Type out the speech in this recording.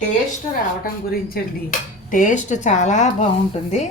Taste రావటం గురించండి. Taste చాలా బాగుంటుంది.